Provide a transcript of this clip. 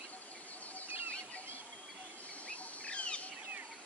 (no speech)